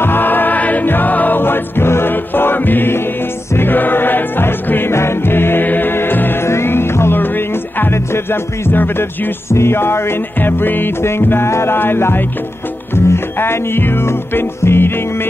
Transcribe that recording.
I know what's good for me. Cigarettes, ice cream, and beer. Colorings, additives, and preservatives you see are in everything that I like. And you've been feeding me.